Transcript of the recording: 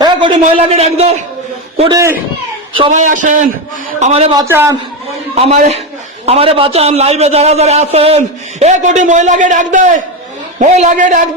এ কোটি মহিলাকে ডাক দে, কোটি সবাই আসেন, আমারে বাঁচান, আমারে বাঁচান। লাইভে যারা যারা আছেন, এ কোটি মহিলাকে ডাক দে, মহিলাকে ডাক।